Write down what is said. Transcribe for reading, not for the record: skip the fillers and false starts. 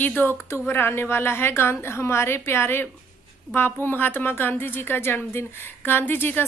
2 अक्टूबर आने वाला है, हमारे प्यारे बापू महात्मा गांधी जी का जन्मदिन। गांधी जी का।